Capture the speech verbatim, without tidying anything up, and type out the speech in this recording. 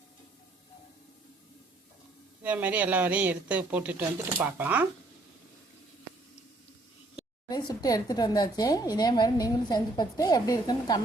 இதே மாதிரி எல்லா வரையும் எடுத்து போட்டுட்டு வந்துட்டு பார்க்கலாம். சுட்டு எடுத்துகிட்டு வந்தாச்சு. இதே மாதிரி நீங்களும் செஞ்சு பார்த்துட்டு எப்படி இருக்குன்னு கமெண்ட்.